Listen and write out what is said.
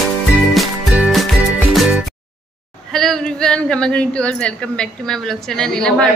Hello everyone, खमा घणी to all, welcome back to my vlog channel Neelam.